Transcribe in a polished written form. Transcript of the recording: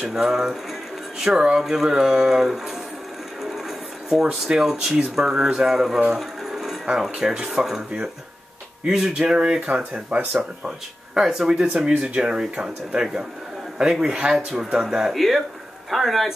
Sure, I'll give it a 4 stale cheeseburgers out of a... I don't care, just fucking review it. User-generated content by Sucker Punch. Alright, so we did some user-generated content. There you go. I think we had to have done that. Yep. Power Knights.